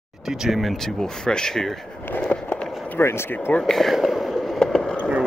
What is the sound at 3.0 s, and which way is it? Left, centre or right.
Speech, left.